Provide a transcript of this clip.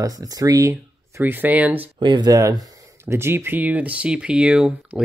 Three fans. We have the GPU, the CPU. We